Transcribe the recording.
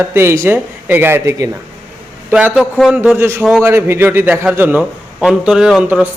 2023-এ এই গাড়িটি কেনা। তো এতক্ষণ ধৈর্য সহকারে ভিডিওটি দেখার জন্য অন্তরের অন্তর।